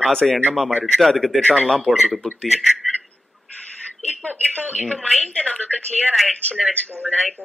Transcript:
ஆசை எண்ணமா மாறிடுத்து, அதுக்கு திட்டம்லாம் போடுறது புத்தி. இப்போ மைண்ட் நம்மளுக்கு கிளியர் ஆயிடுச்சுன்னு வச்சுக்கோங்களேன். இப்போ.